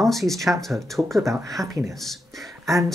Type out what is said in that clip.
Marcy's chapter talks about happiness, and